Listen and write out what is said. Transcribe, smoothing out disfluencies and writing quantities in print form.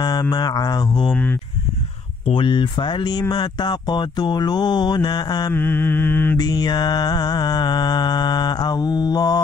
معهم. قل فلم تقتلون أنبياء الله؟